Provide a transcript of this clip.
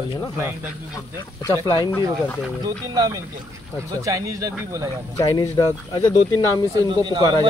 है ना? Flying duck भी बोलते हैं। अच्छा, फ्लाइंग भी वो करते हैं। दो तीन नाम इनके। अच्छा। चाइनीज डक भी बोला जाता है। चाइनीज डक, अच्छा, दो तीन नाम से इनको पुकारा।